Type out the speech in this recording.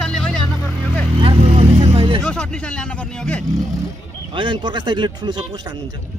अहिले हान्न पर्ने हो के? यो सर्ट निशानले हान्न पर्ने हो के? होइन, प्रकाश दाइले ठुलो छ पोस्ट हान्नुहुन्छ।